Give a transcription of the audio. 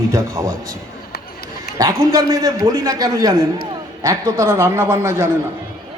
খাওয়াচ্ছি। এখনকার মেয়েদের বলি না কেন জানেন? এক তো তারা রান্না বান্না জানে না।